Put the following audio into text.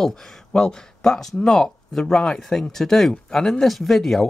Well, that's not the right thing to do. And in this video,